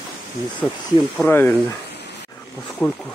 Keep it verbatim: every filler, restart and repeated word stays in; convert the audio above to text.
не совсем правильно, поскольку